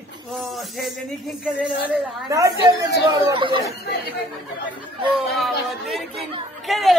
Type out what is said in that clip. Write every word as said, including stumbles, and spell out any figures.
ఓ చెల్లి, నీకు ఇంకా తెలియలేదా? నాకేం తెలుసు వాడు. ఓ దీనికి ఇంకా.